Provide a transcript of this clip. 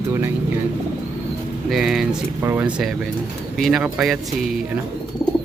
29 yan. Then si 417. Pinakapayat si ano.